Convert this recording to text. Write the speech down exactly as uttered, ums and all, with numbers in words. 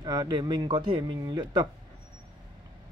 À, để mình có thể mình luyện tập.